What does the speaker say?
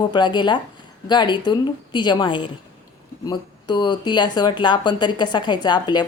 भोपळा गेला गाडीतून तिच्या माहेरी. मग तो तिला असं वाटलं, आपण तरी कसा खायचा आपल्या.